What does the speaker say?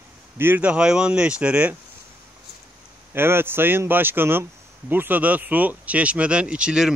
Bir de hayvan leşleri. Evet Sayın Başkanım, Bursa'da su çeşmeden içilir mi?